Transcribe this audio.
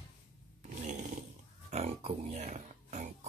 Nih angkungnya, angkung.